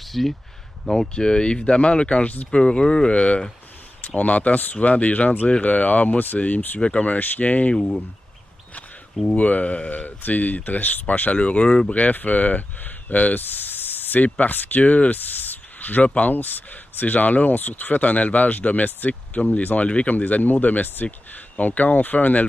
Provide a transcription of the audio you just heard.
Aussi. Donc, évidemment, là, quand je dis peureux, on entend souvent des gens dire ah, moi, il me suivait comme un chien ou tu sais, il est très super chaleureux. Bref, c'est parce que, je pense, ces gens-là ont surtout fait un élevage domestique, comme les ont élevés comme des animaux domestiques. Donc, quand on fait un élevage